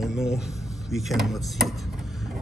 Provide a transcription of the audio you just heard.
No, we cannot see it.